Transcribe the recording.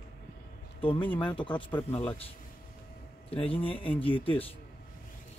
Το μήνυμα είναι το κράτος πρέπει να αλλάξει και να γίνει εγγυητής.